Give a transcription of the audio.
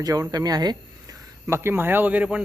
जेवण कमी आहे. बाकी माया वगैरे पण.